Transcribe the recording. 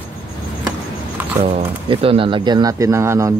So ito, nalagyan natin ng ano.